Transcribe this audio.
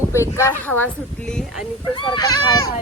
बेकार हवा सुटली आणि तो सारखा हाय हाय.